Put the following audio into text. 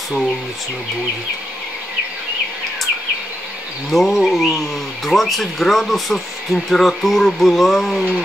Солнечно будет. Но 20 градусов температура была.